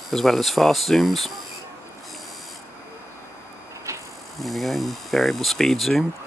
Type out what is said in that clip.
As well as fast zooms. Here we go, variable speed zoom.